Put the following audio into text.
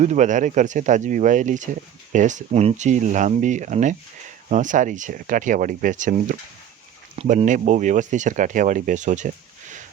દૂધ વધારે કરશે. તાજી વિવાયેલી છે ભેંસ, ઊંચી, લાંબી અને સારી છે. કાઠિયાવાડી ભેંસ છે મિત્રો. બંને બહુ વ્યવસ્થિત છે, કાઠિયાવાડી ભેંસો છે.